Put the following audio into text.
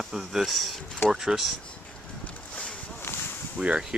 Of this fortress. We are here.